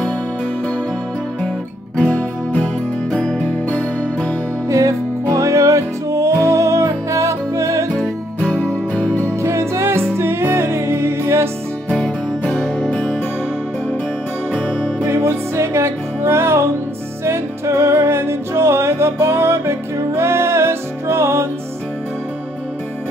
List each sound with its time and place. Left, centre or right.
2.0 s music: left
4.6 s music: right
9.1 s music: left
9.4 s music: right
11.9 s music: centre
14.5 s music: centre
15.0 s music: right